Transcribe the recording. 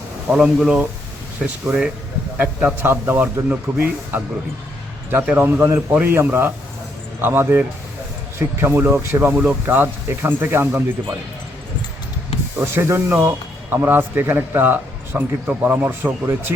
কলমগুলো শেষ করে একটা ছাদ দেওয়ার জন্য খুবই আগ্রহী, যাতে রমজানের পরেই আমরা আমাদের শিক্ষামূলক সেবামূলক কাজ এখান থেকে আঞ্জাম দিতে পারি। তো সেজন্য আমরা আজকে এখানে একটা সংক্ষিপ্ত পরামর্শ করেছি।